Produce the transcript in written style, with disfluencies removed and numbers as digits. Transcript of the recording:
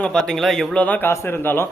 பாத்தீங்களா, எவ்வளவுதான் காசு இருந்தாலும்.